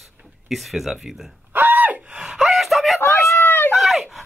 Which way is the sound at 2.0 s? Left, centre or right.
Right.